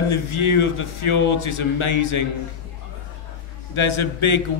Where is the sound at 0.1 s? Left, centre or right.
Left.